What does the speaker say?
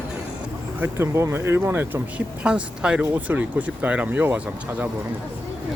하여튼 보면 일본에 좀 힙한 스타일의 옷을 입고 싶다 이러면 여기 와서 한번 찾아보는 거.